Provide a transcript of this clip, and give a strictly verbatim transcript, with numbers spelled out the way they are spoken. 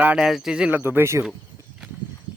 As it is ఇంట్లో దుబ్బేసిర్రు.